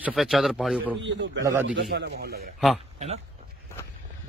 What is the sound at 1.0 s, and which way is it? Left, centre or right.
Speech, right.